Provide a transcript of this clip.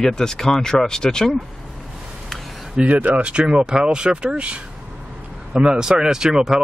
You get this contrast stitching. You get steering wheel paddle shifters. I'm not sorry, not steering wheel paddle.